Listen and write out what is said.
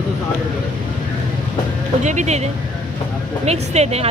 मुझे भी दे दें, मिक्स दे दें।